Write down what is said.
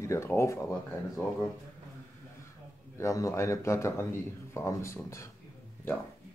Wieder drauf, aber keine Sorge. Wir haben nur eine Platte an, die warm ist und ja.